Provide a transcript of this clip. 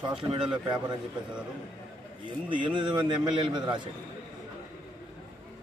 Social మీడియాలో paper అని చెప్పేసి 8 మంది ఎమ్మెల్యేల మీద రాశాడు.